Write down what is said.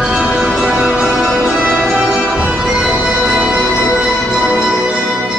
(no speech)